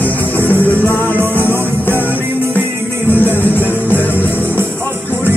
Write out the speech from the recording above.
Vállalnom kell mindig minden tettem, akkor.